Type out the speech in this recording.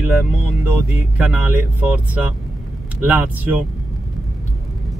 Il mondo di Canale Forza Lazio.